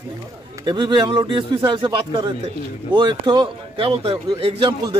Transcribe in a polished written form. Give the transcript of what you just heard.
अभी भी हम लोग डीएसपी साहब से बात कर रहे थे, वो एक तो क्या बोलते हैं एग्जाम्पल दे।